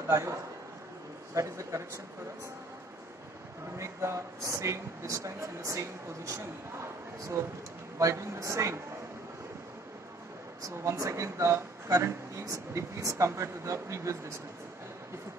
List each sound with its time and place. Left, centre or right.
0.1 s speech: right
3.7 s speech: right
8.0 s speech: right
10.6 s speech: right